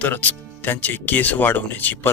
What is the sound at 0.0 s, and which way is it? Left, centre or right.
Speech, left.